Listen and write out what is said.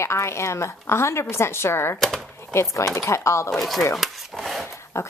I am 100% sure it's going to cut all the way through.